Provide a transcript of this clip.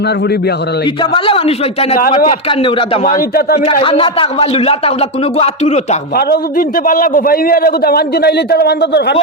আপনার ফুড়ি বিয়া করার লাগি। ইটা পারলে মানুষ পাইতায় না, তোমার টেটকার নেউরা দামান। ইটা তো আমি ইটা কানা থাকবা, লুলা থাকবা, কুনুগু আতুরও থাকবা। পারো যদি তে পারলা গোফাই মিয়ারে দামান দিও, নাইলে ইটা দামান তো দরকার।